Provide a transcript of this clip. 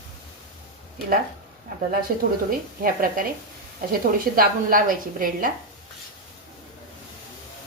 तिला आपल्याला असे थोडी थोडी ह्या प्रकारे असे थोडीशी दाबून लावायची ब्रेडला.